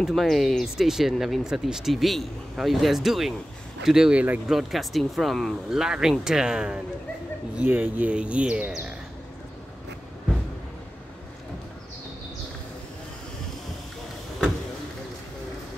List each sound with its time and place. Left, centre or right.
0.0 s speech: centre
4.5 s speech: centre
7.5 s speech: right